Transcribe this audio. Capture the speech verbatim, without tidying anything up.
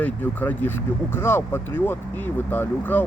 Крадіжки украв, патріот, і в Італію украв.